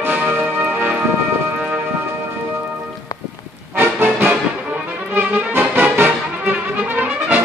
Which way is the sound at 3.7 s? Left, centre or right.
Right.